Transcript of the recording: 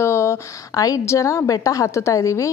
5 ಜನ ಬೆಟ್ಟ ಹತ್ತುತ್ತಾ ಇದ್ದೀವಿ.